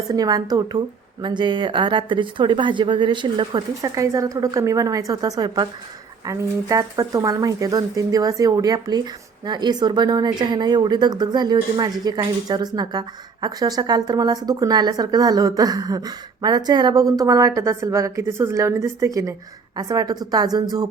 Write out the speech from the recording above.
असं निवांत उठू. म्हणजे रात्रीची थोडी भाजी वगैरे शिल्लक होती, सकाळी जरा थोडं कमी बनवायचा होता स्वयंपाक. आणि त्यात पण तुम्हाला माहिती आहे, 2-3 दिवस एवढी आपली इसूर बनवण्याची आहे ना, एवढी दगदग झाली होती माझी की काही विचारूच नका. अक्षरशः काल तर मला असं दुखणं आल्यासारखं झालं होतं. माझा चेहरा बघून तुम्हाला वाटत असेल बघा किती सुजल्यावानी दिसते की नाही, असं वाटत होतं अजून झोप.